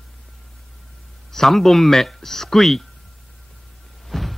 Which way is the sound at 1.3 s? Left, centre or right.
Centre.